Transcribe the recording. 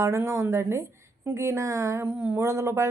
దారుణంగా ఉందండి. ఇంక ఈయన 300 రూపాయలు.